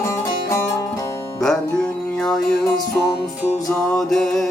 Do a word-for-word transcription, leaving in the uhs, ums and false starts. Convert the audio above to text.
Ben dünyayı sonsuza dek.